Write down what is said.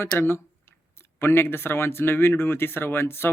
मित्रांनो, पुन्हा एकदा सर्वांचं नवीन व्हिडिओमध्ये सर्वांचं.